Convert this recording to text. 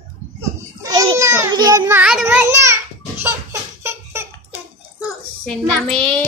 இப்படி மாடு. சின்னமே.